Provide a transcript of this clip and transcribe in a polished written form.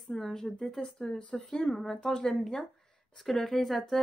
Je déteste ce film, en même temps je l'aime bien parce que le réalisateur.